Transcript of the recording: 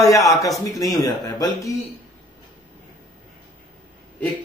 या आकस्मिक नहीं हो जाता है, बल्कि एक।